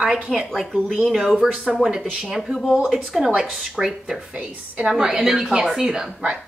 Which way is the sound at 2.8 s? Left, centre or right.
Centre.